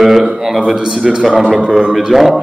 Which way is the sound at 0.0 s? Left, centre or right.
Centre.